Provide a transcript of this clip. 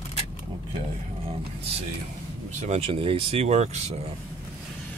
Okay, let's see. As I mentioned, the AC works.